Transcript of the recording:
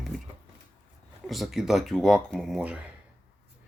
Закидати у вакуум може.